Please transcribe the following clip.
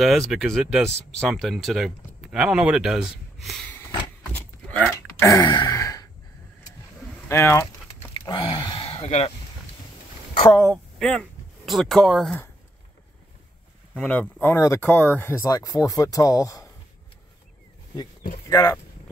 Does, because it does something to the, I don't know what it does. Now, I gotta crawl in to the car. And when the owner of the car is like 4 foot tall, you gotta